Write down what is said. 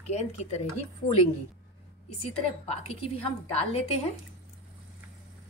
गेंद की तरह ही फूलेंगी। इसी तरह बाकी की भी हम डाल लेते हैं।